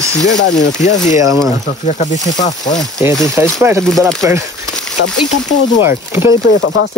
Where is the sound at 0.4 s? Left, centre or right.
Left.